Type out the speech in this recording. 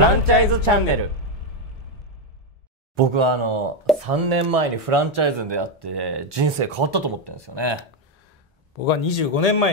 ランチャイズチャンネル。僕は3年前にフランチャイズに出会って人生変わったと思ってるんですよね。僕は25年前。